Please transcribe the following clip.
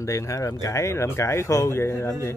Điền hả? Làm cải khô vậy làm gì?